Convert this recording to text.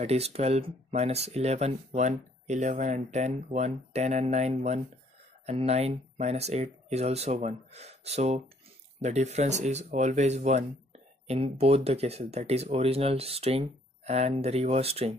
That is 12 minus 11, 1, 11 and 10, 1, 10 and 9, 1, and 9 minus 8 is also 1. So the difference is always 1 in both the cases, that is original string and the reverse string.